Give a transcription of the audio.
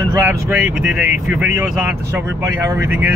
Drives great. We did a few videos on it to show everybody how everything is.